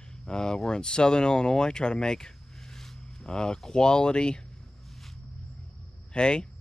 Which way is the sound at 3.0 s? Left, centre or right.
Left.